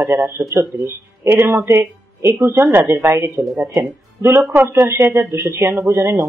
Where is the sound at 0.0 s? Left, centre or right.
Right.